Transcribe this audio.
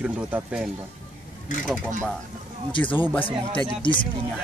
Ndo utapendwa. Kumbuka kwamba mchezo huu basi unahitaji discipline ya.